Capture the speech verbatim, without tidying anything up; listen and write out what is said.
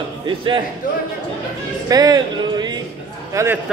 Esse é Pedro e Alessandro.